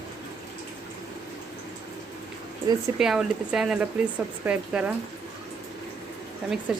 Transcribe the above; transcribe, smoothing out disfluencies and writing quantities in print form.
Recipe आवडली तर चॅनलला प्लीज सबस्क्राईब करा. मिक्सर.